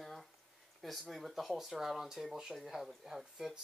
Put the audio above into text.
Now, basically with the holster out on table, show you how it fits.